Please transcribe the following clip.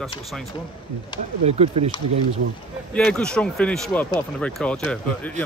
That's what Saints want. But a good finish to the game as well. Yeah, good strong finish. Well, apart from the red card, yeah. But you